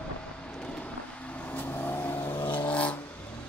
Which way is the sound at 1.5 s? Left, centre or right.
Left.